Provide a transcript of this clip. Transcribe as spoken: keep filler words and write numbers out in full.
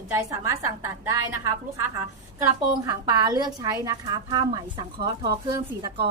ใจสามารถสั่งตัดได้นะคะคุณลูกค้าคะกระโปรงหางปลาเลือกใช้นะคะ ผ้าไหมสังเคราะห์ทอเครื่องสีตะกอ